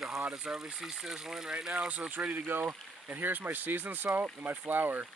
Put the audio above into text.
The hot, it's obviously sizzling right now, so it's ready to go. And here's my seasoned salt and my flour.